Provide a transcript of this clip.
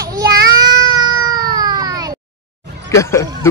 यार। क्या?